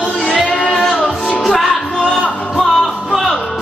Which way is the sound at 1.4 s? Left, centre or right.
Centre.